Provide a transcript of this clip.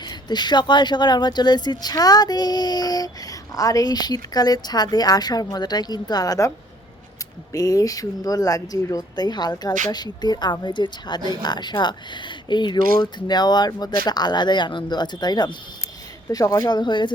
তো সকাল সকাল আমরা চলে এসেছি ছাদে। আর এই শীতকালে ছাদে আসার মজাটাই কিন্তু আলাদা। বেশ সুন্দর লাগছে এই রোদটাই, হালকা হালকা শীতের আমেজে ছাদে আসা, এই রোদ নেওয়ার মধ্যে একটা আলাদাই আনন্দ আছে, তাই না? তো সকাল সকাল হয়ে গেছে।